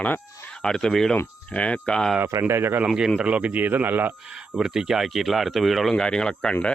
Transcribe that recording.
അടുത്ത വീടും ഫ്രണ്ടേജൊക്കെ നമുക്ക് ഇന്റർലോക്ക് ചെയ്ത് നല്ല വൃത്തിക്കാക്കിയിട്ടുള്ള അടുത്ത വീടുകളും കാര്യങ്ങളൊക്കെ ഉണ്ട്.